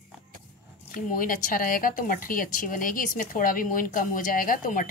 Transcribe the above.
कि मोइन अच्छा रहेगा तो मठरी अच्छी बनेगी। इसमें थोड़ा भी मोइन कम हो जाएगा तो मठरी।